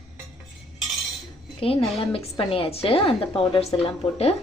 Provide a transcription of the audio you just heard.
Okay, நல்லா mix பண்ணியாச்சு அந்த பவுடர்ஸ் எல்லாம் போட்டு.